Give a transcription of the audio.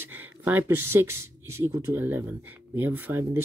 5 plus 6 is equal to 11. We have a 5 in this.